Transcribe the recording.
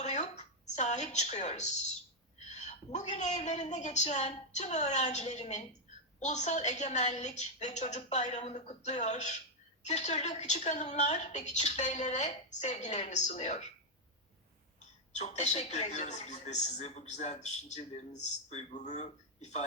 Koruyup sahip çıkıyoruz. Bugün evlerinde geçiren tüm öğrencilerimin Ulusal Egemenlik ve Çocuk Bayramı'nı kutluyor. Kültürlü küçük hanımlar ve küçük beylere sevgilerini sunuyor. Çok teşekkür ediyoruz biz de size bu güzel düşünceleriniz, duygulu ifade.